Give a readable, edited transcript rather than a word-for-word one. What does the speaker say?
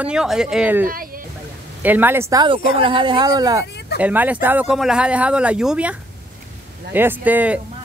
El mal estado, cómo las ha dejado el mal estado, cómo las ha dejado la lluvia.